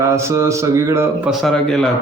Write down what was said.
असं सगळीकडं पसारा केला.